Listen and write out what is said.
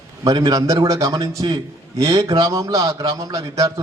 మరి మీరందరూ కూడా గమనించి ఏ గ్రామంలో ఆ గ్రామంలో విద్యార్థులు.